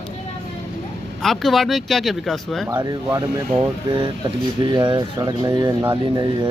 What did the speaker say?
आपके वार्ड में क्या क्या विकास हुआ है? हमारे वार्ड में बहुत तकलीफी है, सड़क नहीं है, नाली नहीं है।